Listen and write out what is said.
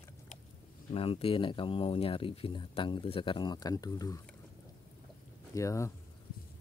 Nanti nek kamu mau nyari binatang itu sekarang makan dulu. Ya.